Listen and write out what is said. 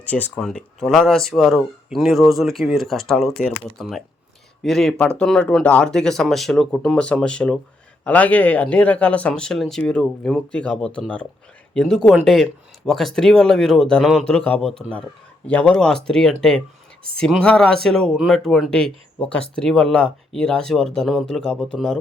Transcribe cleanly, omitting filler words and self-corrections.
చేసుకోండి. తులారాశి వారు ఇన్ని రోజులకి వీరి కష్టాలు తీరబోతున్నాయి. వీరి పడుతున్నటువంటి ఆర్థిక సమస్యలు, కుటుంబ సమస్యలు, అలాగే అన్ని రకాల సమస్యల నుంచి వీరు విముక్తి కాబోతున్నారు. ఎందుకు అంటే ఒక స్త్రీ వల్ల వీరు ధనవంతులు కాబోతున్నారు. ఎవరు ఆ స్త్రీ అంటే సింహరాశిలో ఉన్నటువంటి ఒక స్త్రీ వల్ల ఈ రాశి వారు ధనవంతులు కాబోతున్నారు.